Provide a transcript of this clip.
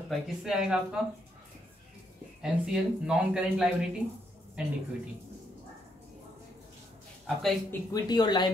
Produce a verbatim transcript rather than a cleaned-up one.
सकता है। किससे आएगा आपका N C L, non current liability and equity. आपका इक्विटी और लाइबिलिटी।